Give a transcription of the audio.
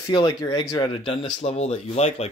Feel like your eggs are at a doneness level that you like.